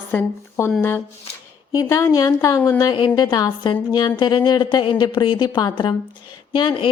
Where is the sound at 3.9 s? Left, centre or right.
Left.